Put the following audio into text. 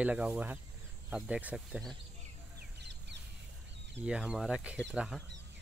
लगा हुआ है, आप देख सकते हैं। ये हमारा खेत रहा।